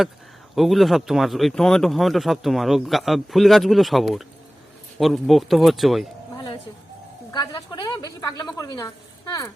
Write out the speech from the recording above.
ওগুলো সব তোমার, ওই টমেটো ফমেটো সব তোমার, ও ফুল গাছগুলো সব ওর। ওর বক্তব্য হচ্ছে ওই। ভালো হয়েছে, গাছ গাছ করে বেশি পাগলামো করবি না, হ্যাঁ।